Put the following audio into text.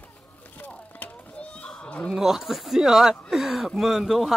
Nossa senhora, mandou um